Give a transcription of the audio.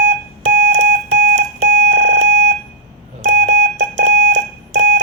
(no speech)